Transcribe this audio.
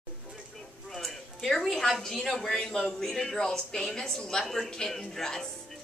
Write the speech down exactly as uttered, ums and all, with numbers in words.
Here we have Gina wearing Lolita Girl's famous leopard kitten dress.